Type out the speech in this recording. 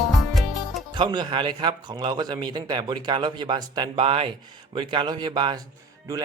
เข้าเนื้อหาเลยครับ ของเราก็จะมีตั้งแต่บริการรถพยาบาล standby บริการรถพยาบาลดูแล